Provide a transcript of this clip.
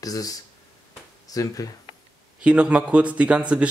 Das ist simpel. Hier nochmal kurz die ganze